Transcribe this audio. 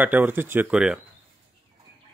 काट्यावरती check करूया.